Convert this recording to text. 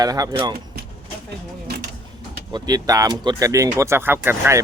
นะครับพี่น้อง กดติดตามกดกระดิ่งกด subscribe กันใคร